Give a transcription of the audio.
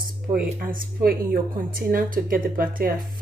Spray and spray in your container to get the bacteria.